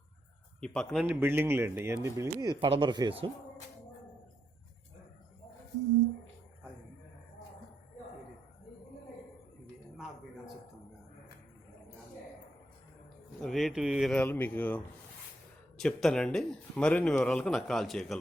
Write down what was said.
ఈ పక్కనన్ని బిల్డింగ్లు అండి, ఇవన్నీ బిల్డింగ్. ఇది పడమర ఫేసు. రేటు వివరాలు మీకు చెప్తానండి. మరిన్ని వివరాలకు నాకు కాల్ చేయగలరు.